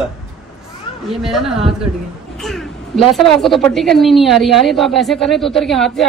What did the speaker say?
ये मेरा ना हाथ कट गया। बिलाल साहब आपको तो पट्टी करनी नहीं आ रही यार, ये तो आप ऐसे कर रहे हो तो उतर के हाथ पे।